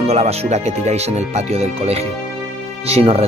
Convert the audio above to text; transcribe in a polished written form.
La basura que tiráis en el patio del colegio, sino.